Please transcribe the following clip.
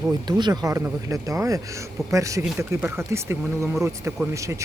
Ой, дуже гарно виглядає. По-перше, він такий бархатистий. В минулому році такого мішечка.